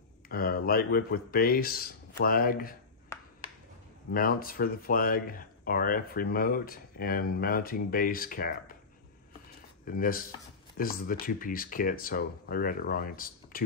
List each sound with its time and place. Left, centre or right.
0.3 s speech: left
4.1 s speech: left
9.8 s speech: left